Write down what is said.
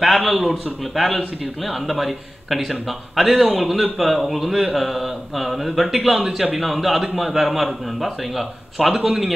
Parallel loads இருக்குல்ல, parallel city இருக்குல்ல, அந்த மாதிரி கண்டிஷனுக்கு தான். அதே இது உங்களுக்கு வந்து இப்போ உங்களுக்கு வந்து வெர்டிக்கலாக வந்துச்சு அப்படின்னா வந்து அதுக்கு வேற மாதிரி இருக்கும் நண்பா, சரிங்களா? ஸோ அதுக்கு வந்து நீங்கள்